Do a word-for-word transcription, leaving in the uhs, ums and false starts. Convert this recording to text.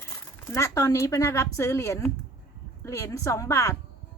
ณตอนนี้ป้านารับซื้อเหรียญ เหรียญสองบาท